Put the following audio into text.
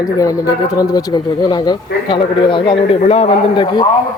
இதை வந்து இன்றைக்கு திறந்து வச்சு கொண்டிருக்கோம். நாங்கள் காணக்கூடியதாக அதனுடைய விழா வந்து இன்றைக்கு.